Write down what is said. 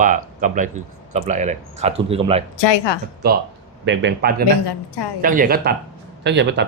ว่ากำไรคือกำไรอะไรขาดทุนคือกำไร ใช่ค่ะ ก็แบ่งปันกันนะ แบ่งกันใช่ ช่างใหญ่ก็ตัดช่างใหญ่ไปตัด